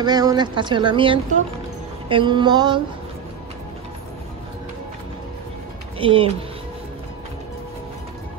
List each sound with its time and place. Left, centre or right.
0.0 s speech: centre
5.9 s speech: centre